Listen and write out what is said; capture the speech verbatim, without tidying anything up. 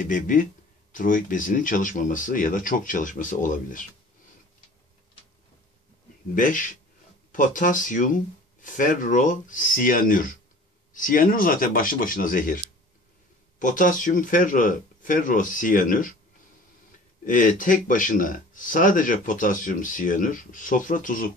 Sebebi tiroid bezinin çalışmaması ya da çok çalışması olabilir. beş. Potasyum ferrosiyanür. Siyanür zaten başlı başına zehir. Potasyum ferro, ferrosiyanür e, tek başına sadece potasyum siyanür sofra tuzu.